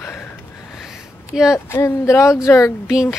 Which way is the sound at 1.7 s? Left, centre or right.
Left.